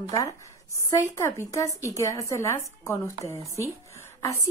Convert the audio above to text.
Juntar 6 tapitas y quedárselas con ustedes, ¿sí? Así.